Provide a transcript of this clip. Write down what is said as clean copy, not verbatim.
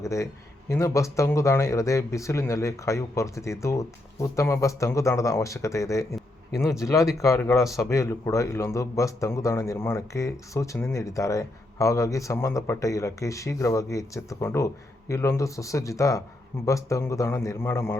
ಇನ್ನು ಬಸ್ ತಂಗುದಾಣ ಇರದೆ ಬಿಸಿಲಿನಲ್ಲಿ ಕಾಯುವ ಪರಿಸ್ಥಿತಿ ಇದ್ದು, ಉತ್ತಮ ಬಸ್ ತಂಗುದಾಣದ ಅವಶ್ಯಕತೆ ಇದೆ. ಇನ್ನು ಜಿಲ್ಲಾಧಿಕಾರಿಗಳ ಸಭೆಯಲ್ಲೂ ಕೂಡ ಇಲ್ಲೊಂದು ಬಸ್ ತಂಗುದಾಣ ನಿರ್ಮಾಣಕ್ಕೆ ಸೂಚನೆ ನೀಡಿದ್ದಾರೆ. ಹಾಗಾಗಿ ಸಂಬಂಧಪಟ್ಟ ಇಲಾಖೆ ಶೀಘ್ರವಾಗಿ ಎಚ್ಚೆತ್ತುಕೊಂಡು ಇಲ್ಲೊಂದು ಸುಸಜ್ಜಿತ ಬಸ್ ತಂಗುದಾಣ ನಿರ್ಮಾಣ.